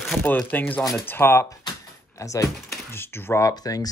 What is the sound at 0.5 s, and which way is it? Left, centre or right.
Speech, left.